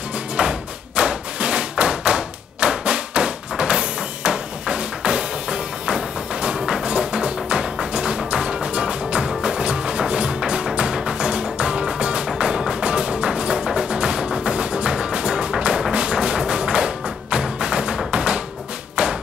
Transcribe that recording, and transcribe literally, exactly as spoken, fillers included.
(no speech)